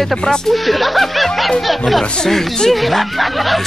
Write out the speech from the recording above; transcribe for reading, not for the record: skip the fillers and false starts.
Это пропустит, да? Но бросается к нам.